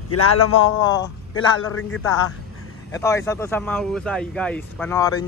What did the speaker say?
Kilala mo ako, kilala rin kita. Ito, isa to sa mahusay, guys. Panoorin.